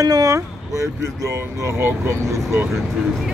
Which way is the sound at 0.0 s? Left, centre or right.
Right.